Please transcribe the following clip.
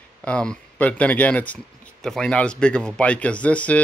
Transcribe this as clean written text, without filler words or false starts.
But then again, it's definitely not as big of a bike as this is.